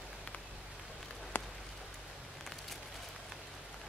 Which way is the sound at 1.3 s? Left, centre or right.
Left.